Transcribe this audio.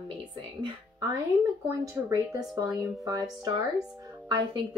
Amazing. I'm going to rate this volume 5 stars. I think